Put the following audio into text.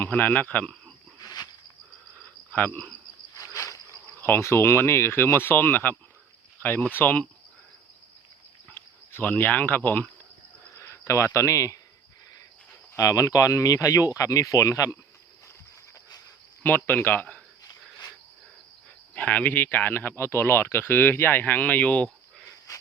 ขนาดนักครับ ครับ ของสูงวันนี้ก็คือมดส้มนะครับ ไข่มดส้มสวนยางครับผม แต่ว่าตอนนี้วันก่อนมีพายุครับมีฝนครับ มดเปิ่นก็ หาวิธีการนะครับ เอาตัวรอดก็คือย้ายหังมาอยู่